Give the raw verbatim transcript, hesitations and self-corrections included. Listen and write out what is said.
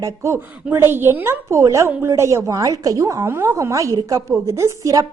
நடக்கும். உங்களுடைய எண்ணம் போல உங்களுடைய வாழ்க்கையும் அமோகமா இருக்க போகுது. சிறப்பு.